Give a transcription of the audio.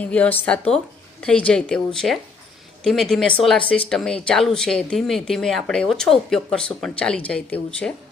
વ્યવસ્થા તો થઈ જાય તેવું છે. ધીમે ધીમે સોલાર સિસ્ટમ એ ચાલુ છે, ધીમે ધીમે આપણે ઓછો ઉપયોગ કરશું પણ ચાલી જાય તેવું છે.